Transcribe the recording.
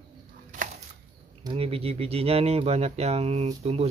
Nah, ini biji-bijinya nih banyak yang tumbuh.